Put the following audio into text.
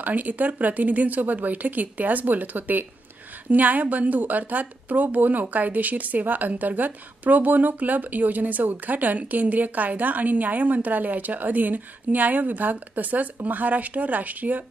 आणि इतर प्रतिनिधींसोबत बैठकीत ते आज बोलत होते. न्यायबंधू अर्थात प्रो बोनो कायदेशीर सेवा अंतर्गत pro bono club योजनेचं उद्घाटन केंद्रीय कायदा आणि न्याय मंत्रालयाच्या अधीन न्याय विभाग तसंच महाराष्ट्र राष्ट्रीय.